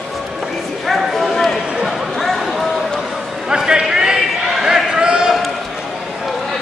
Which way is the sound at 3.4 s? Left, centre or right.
Centre.